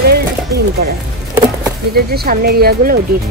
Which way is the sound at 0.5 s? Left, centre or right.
Right.